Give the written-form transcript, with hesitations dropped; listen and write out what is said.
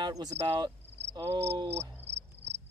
Was about, oh,